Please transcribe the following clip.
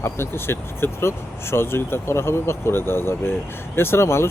আপনাকে সেক্ষেত্রেও সহযোগিতা করা হবে বা করে দেওয়া যাবে। এছাড়া।